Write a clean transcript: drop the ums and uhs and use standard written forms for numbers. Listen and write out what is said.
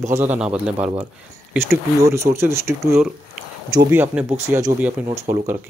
बहुत ज़्यादा ना बदलें बार बार। Stick to your resources, stick to your जो भी आपने बुक्स या जो भी आपने नोट्स फॉलो कर रखे।